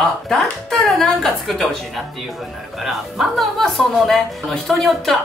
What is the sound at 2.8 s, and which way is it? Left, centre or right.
A woman's voice, centre.